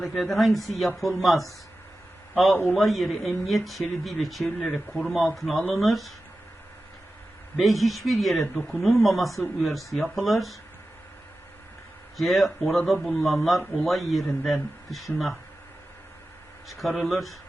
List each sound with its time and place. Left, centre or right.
0.0 s a man's voice: centre
7.5 s speech: centre
8.5 s speech: centre
8.8 s speech: centre
12.1 s speech: centre
16.6 s speech: centre